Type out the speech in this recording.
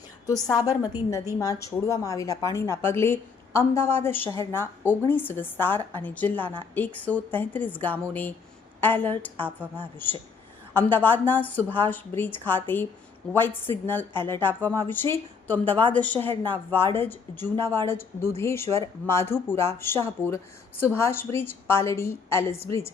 તો સાબરમતી નદીમાં છોડવામાં આવેલા પાણીના પગલે અમદાવાદ શહેરના 19 વિસ્તાર અને જિલ્લાના 133 ગામોને એલર્ટ આપવામાં આવ્યું છે. અમદાવાદના સુભાષ બ્રિજ ખાતે white signal alert આપવામાં આવ્યું છે. તો અમદાવાદ શહેરના વાડજ, જૂના Vadaj, Dudheshwar, Madhupura, Shahpur, Subhash bridge, Paldi, Ellis bridge.